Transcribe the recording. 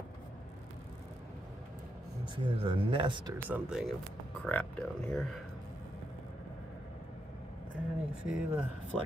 You can see there's a nest or something of crap down here. And you can see the flex.